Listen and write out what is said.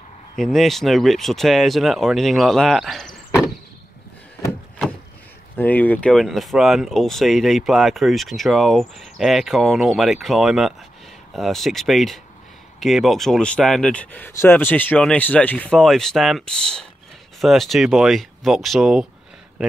In this, no rips or tears in it or anything like that. There you go into the front, all CD player, cruise control, aircon, automatic climate, 6-speed gearbox, all as standard. Service history on this is actually 5 stamps, first 2 by Vauxhall, and